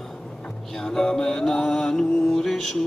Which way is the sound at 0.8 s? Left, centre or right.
Centre.